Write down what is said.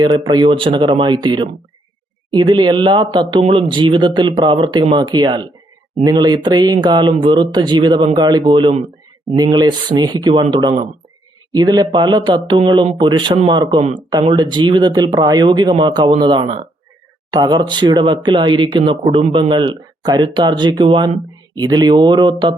പ്രയോജനകരമായി തീരും. ഇതിലെ എല്ലാ തത്വങ്ങളും ജീവിതത്തിൽ പ്രാവർത്തികമാക്കിയാൽ നിങ്ങളെ ഇത്രയും കാലം വെറുത്ത ജീവിത പങ്കാളി പോലും നിങ്ങളെ സ്നേഹിക്കുവാൻ തുടങ്ങും. ഇതിലെ പല തത്വങ്ങളും പുരുഷന്മാർക്കും തങ്ങളുടെ ജീവിതത്തിൽ പ്രായോഗികമാക്കാവുന്നതാണ്. തകർച്ചയുടെ വക്കിലായിരിക്കുന്ന കുടുംബങ്ങൾ കരുത്താർജിക്കുവാൻ ഇതിലെ ഓരോ